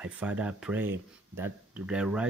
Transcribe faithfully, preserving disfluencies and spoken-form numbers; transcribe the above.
My Father, I pray that the right.